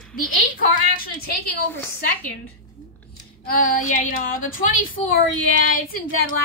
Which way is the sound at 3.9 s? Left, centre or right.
Left.